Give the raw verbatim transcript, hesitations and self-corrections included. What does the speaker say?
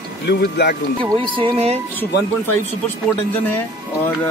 Blue with black room वही same है, one point five super sport engine है और।